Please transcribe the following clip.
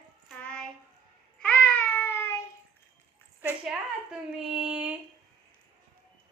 हाय हाय. कशा आहात तुम्ही?